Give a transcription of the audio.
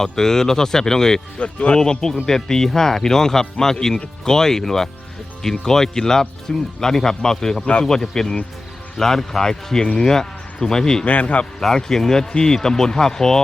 เตอรสแซ่บพี่น้องเอ้ยโทรมาปลุกตั้งแต่ตี 5พี่น้องครับ มากินก้อยเพิ่นว่า กินก้อยกินลาบซึ่งร้านนี้ครับบ่าวเตอครับรู้สึกว่าจะเป็น ร้านขายเคียงเนื้อถูกไหมพี่ แม่นครับ ร้านเคียงเนื้อที่ตำบลท่าค้อ